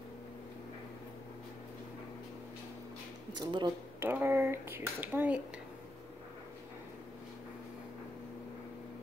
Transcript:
It's a little dark. Here's the light.